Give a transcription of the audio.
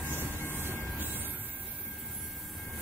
(no speech)